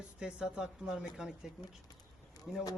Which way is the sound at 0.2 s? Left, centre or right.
Centre.